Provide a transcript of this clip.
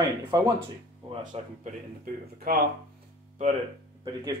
If I want to, or else I can put it in the boot of the car, but it gives